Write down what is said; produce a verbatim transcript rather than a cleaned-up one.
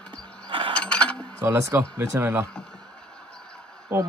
Rồi, let's go, lên trên này nào. Oh.